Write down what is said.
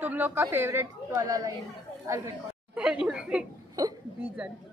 तुम लोग का फेवरेट वाला line I record.